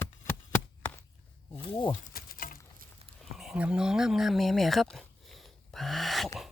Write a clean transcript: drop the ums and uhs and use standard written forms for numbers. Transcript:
โอ้ แม่งามน้องงามงามแม่แม่ครับ ปาด